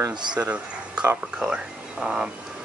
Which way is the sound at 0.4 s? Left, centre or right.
Right.